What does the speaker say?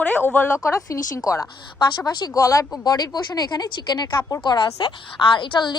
করে ওভারলক করা, ফিনিশিং করা। পাশাপাশি গলার বডির পোর্শনে এখানে চিকেনের কাপড় করা আছে। আর এটা।